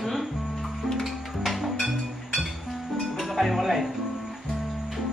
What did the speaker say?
Hmm? Ba't na kayo walay?